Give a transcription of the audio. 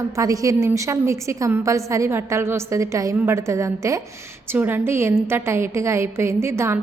15 నిమిషాలు mixie compulsory పట్టాల్సి వస్తుంది, time పడుతుంది అంతే. చూడండి ఎంత టైట్గా అయిపోయింది. దాంట్లో.